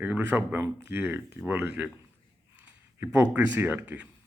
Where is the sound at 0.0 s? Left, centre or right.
Right.